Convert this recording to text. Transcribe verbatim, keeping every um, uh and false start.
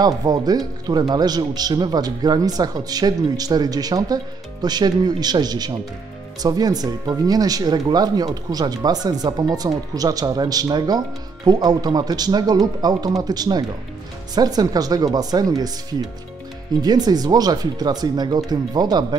Wody, które należy utrzymywać w granicach od siedmiu i cztery dziesiąte do siedmiu i sześć dziesiątych. Co więcej, powinieneś regularnie odkurzać basen za pomocą odkurzacza ręcznego, półautomatycznego lub automatycznego. Sercem każdego basenu jest filtr. Im więcej złoża filtracyjnego, tym woda będzie